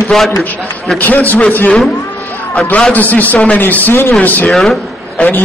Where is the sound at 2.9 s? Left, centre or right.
Left.